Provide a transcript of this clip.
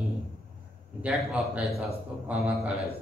That वापरायचा असतो, comma काढायचा.